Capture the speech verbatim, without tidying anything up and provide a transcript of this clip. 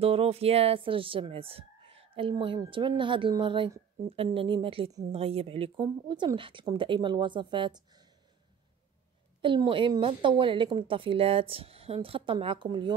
ظروف ياسر جمعت. المهم نتمنى هاد المرة انني ما تليت نغيب عليكم وتم نحط لكم دائما الوصفات. المهم ما نطول عليكم الطفيلات، نتخطى معكم اليوم.